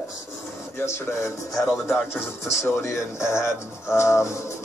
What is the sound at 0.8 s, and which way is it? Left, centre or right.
Speech, left.